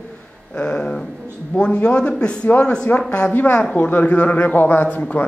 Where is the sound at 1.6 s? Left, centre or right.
Centre.